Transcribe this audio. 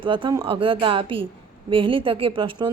પ્રથમ અગ્રતા આપી વહેલી તકે પ્રશ્નોનો.